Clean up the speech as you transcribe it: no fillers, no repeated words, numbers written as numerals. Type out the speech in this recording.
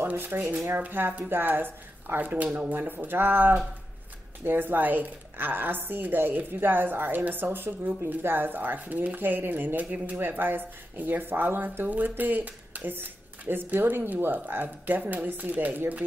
On the straight and narrow path. You guys are doing a wonderful job. There's like, I see that if you guys are in a social group and you guys are communicating and they're giving you advice and you're following through with it, it's building you up. I definitely see that you're